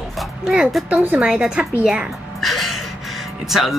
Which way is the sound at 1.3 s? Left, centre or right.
Centre.